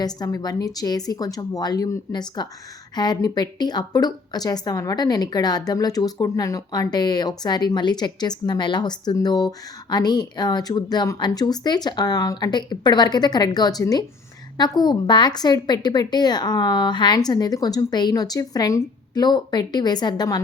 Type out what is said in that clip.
చేస్తాం. ఇవన్నీ చేసి కొంచెం వాల్యూమ్నెస్గా హెయిర్ని పెట్టి అప్పుడు చేస్తామనమాట. నేను ఇక్కడ అద్దంలో చూసుకుంటున్నాను. అంటే ఒకసారి మళ్ళీ చెక్ చేసుకుందాం ఎలా వస్తుందో అని చూద్దాం అని చూస్తే అంటే ఇప్పటివరకైతే కరెక్ట్గా వచ్చింది. నాకు బ్యాక్ సైడ్ పెట్టి పెట్టి హ్యాండ్స్ అనేది కొంచెం పెయిన్ వచ్చి ఫ్రంట్లో పెట్టి వేసేద్దాం.